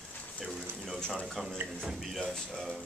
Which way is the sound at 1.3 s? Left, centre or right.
Centre.